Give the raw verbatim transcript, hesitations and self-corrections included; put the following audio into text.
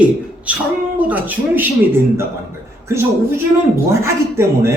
전부 다 중심이 된다고 하는 거예요. 그래서 우주는 무한하기 때문에.